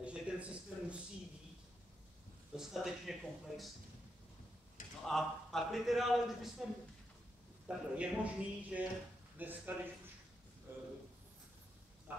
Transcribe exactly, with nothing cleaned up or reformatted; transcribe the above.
Takže ten systém musí být dostatečně komplexní. No a pak teda ale už bychom, takhle, je možný, že dneska, když už na